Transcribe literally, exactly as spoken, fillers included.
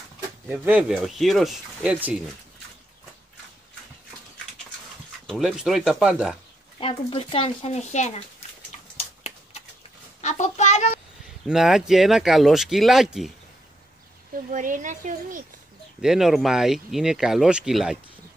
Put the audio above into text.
Ε, βέβαια, ο χοίρος έτσι είναι. Το βλέπεις, τρώει τα πάντα. Άκου πως κάνει σαν εσένα. Από πάνω. Να και ένα καλό σκυλάκι. Που μπορεί να σε ορμήξει. Δεν ορμάει, είναι καλό σκυλάκι.